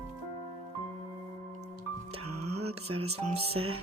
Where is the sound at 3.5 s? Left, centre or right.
Right.